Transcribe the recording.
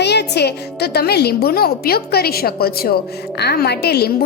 થયા છે તો તમે લીંબુનો ઉપયોગ કરી શકો છો. આ માટે લીંબુ.